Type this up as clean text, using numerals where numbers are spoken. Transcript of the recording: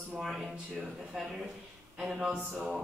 More into the feather, and it also